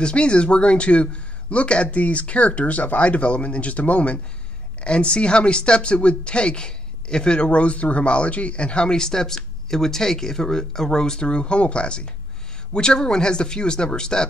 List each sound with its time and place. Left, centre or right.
0.0 s speech: left